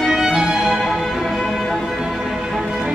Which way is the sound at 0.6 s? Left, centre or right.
Centre.